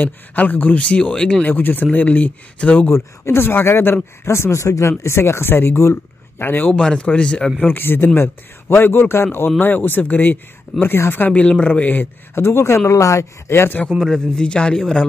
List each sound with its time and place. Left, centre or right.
0.0 s speech: left
0.7 s speech: left
1.4 s speech: left
2.9 s speech: left
6.7 s a man's voice: centre
7.6 s a man's voice: left
9.6 s speech: left
14.0 s a man's voice: centre